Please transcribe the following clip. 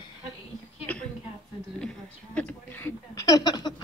Honey, you can't bring cats into the restaurants. Why do you think that?